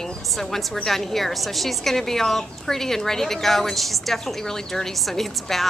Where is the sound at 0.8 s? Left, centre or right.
Centre.